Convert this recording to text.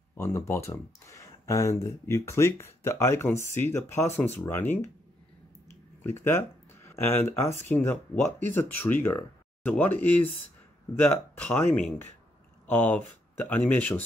on the bottom. And you click the icon, see the person's running. Click that and asking the what is the trigger? What is the timing of the animation?